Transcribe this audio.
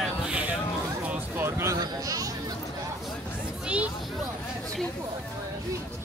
È un po' sporco.